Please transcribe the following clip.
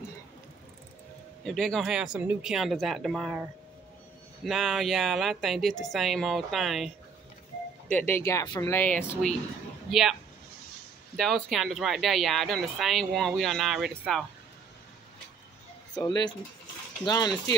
If they're gonna have some new candles out tomorrow. Now, y'all, I think this the same old thing that they got from last week. Yep. Those candles right there, y'all. Them the same one we done already saw. So let's go on and see.